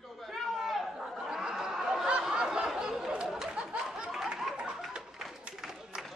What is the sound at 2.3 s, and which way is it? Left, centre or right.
Snicker, centre.